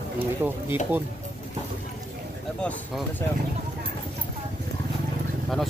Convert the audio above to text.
Ito, hipon. Ay, boss. Oh. Ano sa'yo? Ano?